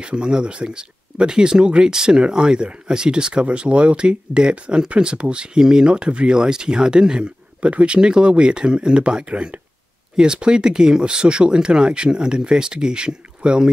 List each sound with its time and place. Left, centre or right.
0.0 s speech: right